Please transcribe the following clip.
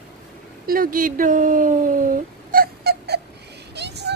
Look at.